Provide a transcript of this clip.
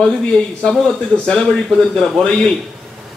பகுதியை சமூகத்துக்கு செலவழிப்பது என்கிற முறையில்.